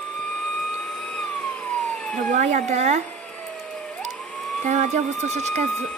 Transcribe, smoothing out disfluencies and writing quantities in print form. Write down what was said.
Dobra, jadę. Ten radiowóz troszeczkę.